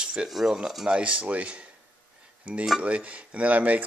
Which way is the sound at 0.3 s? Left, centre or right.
Centre.